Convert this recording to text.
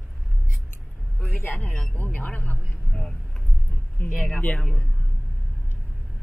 Ui, cái chả này là của con nhỏ đó không? Ừ. Che ra. Dạ.